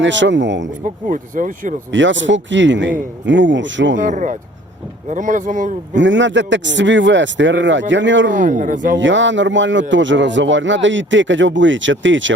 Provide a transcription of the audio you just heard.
Не шановний. Успокойтесь, я вам ще раз. Я спокійний. Ну, що ну? Орать. Нормально з вами. Не треба так собі вести, орать. Я не ору. Я нормально теж розмовляю. Надо їй тикати обличчя, тиче.